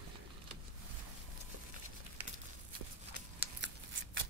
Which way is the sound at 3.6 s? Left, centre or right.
Right.